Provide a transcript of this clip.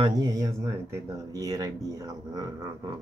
Ні, я знаю, ти до Віри бігав.